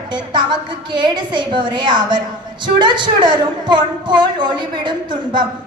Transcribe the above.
தமக்கு கேடு செய்பவரே ஆவர். சுடச் சுடரும் பொன் போல் ஒளிவிடும் துன்பம்.